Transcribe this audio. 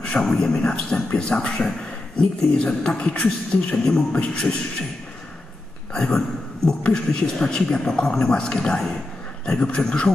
Żałujemy na wstępie zawsze. Nigdy nie jestem taki czysty, że nie mógł być czystszy. Dlatego Bóg pyszny się sprzeciwia, pokorny łaskę daje. Dlatego przed duszą.